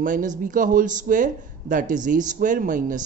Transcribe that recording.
Minus b का whole square, that is a square minus.